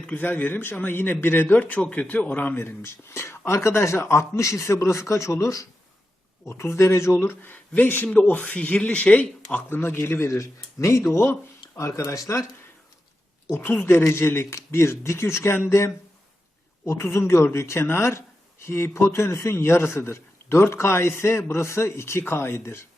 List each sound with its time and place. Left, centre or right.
0.1 s a man's voice: left
6.4 s a man's voice: left
7.2 s a man's voice: left
9.6 s a man's voice: left
10.2 s a man's voice: left
13.8 s a man's voice: left